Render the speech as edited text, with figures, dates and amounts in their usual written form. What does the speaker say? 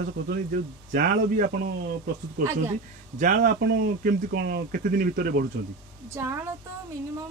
କରୁଛନ୍ତି, ଯୋଉ ଯାଆଁଳ ବି ଆପଣ ପ୍ରସ୍ତୁତ କରୁଛନ୍ତି, ଯାଆଁଳ ଆପଣ କେମିତି କଣ କେତେ ଦିନ ଭିତରେ ବଢୁଛନ୍ତି? ଯାଆଁଳ ତ ମିନିମମ୍।